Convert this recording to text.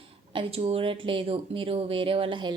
అది చూడట్లేదు, మీరు వేరే వాళ్ళ హెల్ప్.